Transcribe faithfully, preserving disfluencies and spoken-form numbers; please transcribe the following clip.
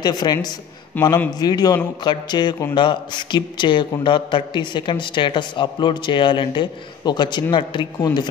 అయితే ఫ్రెండ్స్, మనం వీడియోను కట్ చేయకుండా స్కిప్ చేయకుండా thirty second status upload చేయాలంటే ఒక చిన్న ట్రిక్ ఉంది.